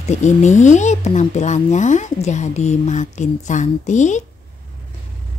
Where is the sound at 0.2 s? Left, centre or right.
Left.